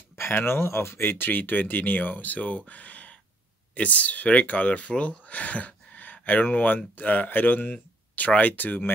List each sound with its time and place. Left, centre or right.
0.1 s speech: left